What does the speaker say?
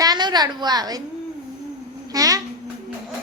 શાનું રડવું આવે હે?